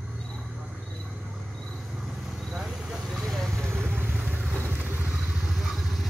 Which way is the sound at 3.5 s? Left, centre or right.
Right.